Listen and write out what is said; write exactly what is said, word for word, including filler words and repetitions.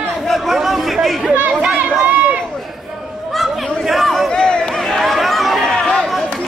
Right low kick, E. Come on, Tyler! Jab low kick. Jab low kick.